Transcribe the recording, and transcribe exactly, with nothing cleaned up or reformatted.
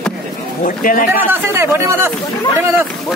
भोटेमा दस है, भोटेमा दस, भोटेमा दस।